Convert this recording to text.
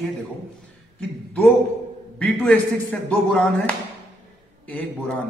देखो कि दो B2H6 है, दो बोरान है, एक बोरान।